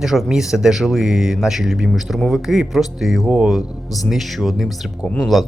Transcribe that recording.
Знайшов місце, де жили наші любімі штурмовики, і просто його знищив одним стрибком. Ну ладно.